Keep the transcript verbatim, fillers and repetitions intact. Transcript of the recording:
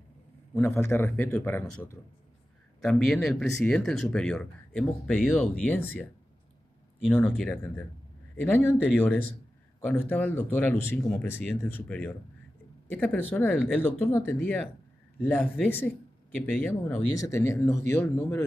Una falta de respeto para nosotros. También el presidente del Superior. Hemos pedido audiencia y no nos quiere atender. En años anteriores, cuando estaba el doctor Alucín como presidente del Superior, esta persona, el, el doctor no atendía las veces que pedíamos una audiencia, tenía, nos dio el número.